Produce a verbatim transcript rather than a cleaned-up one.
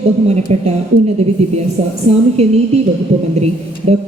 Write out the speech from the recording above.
ബഹുമാനപ്പെട്ട ഉന്നത വിദ്യാഭ്യാസ സാമൂഹ്യ നീതി വകുപ്പ് മന്ത്രി ഡോക്ടർ.